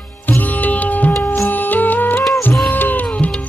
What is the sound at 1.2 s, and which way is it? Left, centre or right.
Music, left.